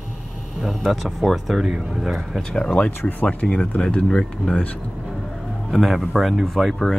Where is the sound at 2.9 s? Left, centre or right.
Left.